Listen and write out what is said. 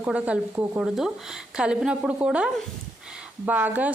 కూడా కలుపుకోకూడదు. కలిపినప్పుడు కూడా బాగా.